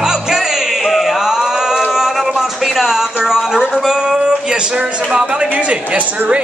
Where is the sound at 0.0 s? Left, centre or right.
Centre.